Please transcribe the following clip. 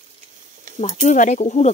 Mà chui vào đây cũng không được.